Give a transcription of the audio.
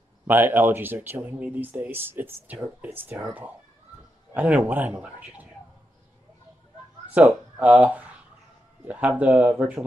My allergies are killing me these days. It's terrible. I don't know what I'm allergic to. So, have the virtual